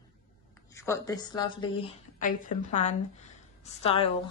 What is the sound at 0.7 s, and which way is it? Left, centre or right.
A woman's voice, centre.